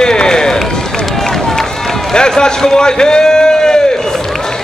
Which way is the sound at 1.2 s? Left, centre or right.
Centre.